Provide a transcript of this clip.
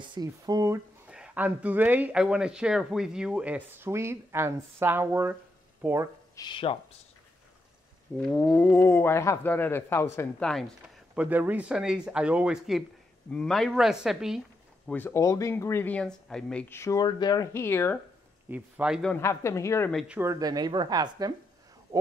Seafood. And today I want to share with you a sweet and sour pork chops. Ooh, I have done it 1,000 times. But the reason is I always keep my recipe with all the ingredients. I make sure they're here. If I don't have them here, I make sure the neighbor has them.